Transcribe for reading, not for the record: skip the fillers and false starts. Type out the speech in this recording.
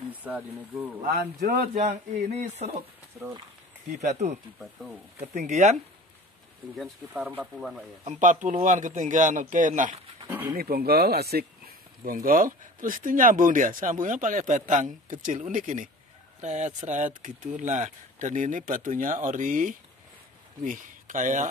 Bisa dinego. Lanjut yang ini serut. Serut. Di batu. Di batu. Ketinggian? Ketinggian sekitar 40-an, Pak ya. 40-an ketinggian. Oke, nah ini bonggol asik. Bonggol, terus itu nyambung dia. Sambungnya pakai batang kecil, unik ini. Red seret gitulah. Dan ini batunya ori. Wih, kayak